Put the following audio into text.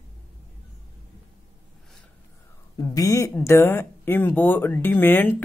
Be the embodiment.